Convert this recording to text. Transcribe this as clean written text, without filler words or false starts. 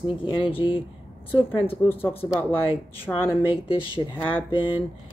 Sneaky energy. Two of Pentacles talks about like trying to make this shit happen.